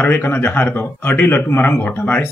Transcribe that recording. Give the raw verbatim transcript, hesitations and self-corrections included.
ᱥᱟᱨᱵᱷᱮ ᱠᱟᱱᱟ ᱡᱟᱦᱟᱸ ᱨᱮᱫᱚ ᱟᱹᱰᱤ ᱞᱟᱹᱴᱩ ᱢᱟᱨᱟᱝ ᱜᱷᱚᱴᱟᱞᱟᱭ।